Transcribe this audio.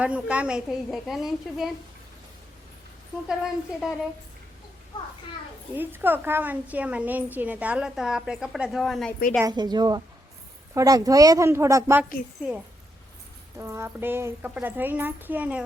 ઘરનું કામ થઈ જાય કે નેન્સુબેન? શું કરવાનું છે તારે? હિંચકો ખાવાનું છે એમાં નેન્ચીને. તો હાલો, તો આપણે કપડાં ધોવાના પડ્યા છે. જોવો, થોડાક ધોયા છે ને થોડાક બાકી છે, તો આપણે કપડાં ધોઈ નાખીએ ને.